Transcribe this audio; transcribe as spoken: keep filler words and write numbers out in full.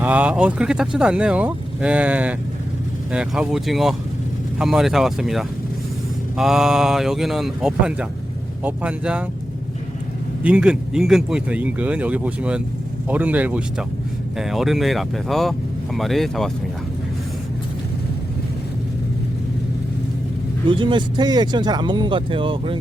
아, 어, 그렇게 작지도 않네요. 예, 예, 갑오징어 한 마리 잡았습니다. 아, 여기는 어판장, 어판장 인근, 인근 포인트네, 인근. 여기 보시면 얼음레일 보이시죠? 예, 얼음레일 앞에서 한 마리 잡았습니다. 요즘에 스테이 액션 잘 안 먹는 것 같아요. 그러니까.